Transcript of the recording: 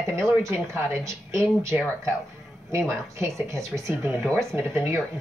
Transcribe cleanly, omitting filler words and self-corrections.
At the Milleridge Inn Cottage in Jericho. Meanwhile, Kasich has received the endorsement of the New York